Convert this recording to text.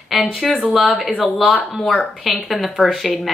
And Choose Love is a lot more pink than the first shade.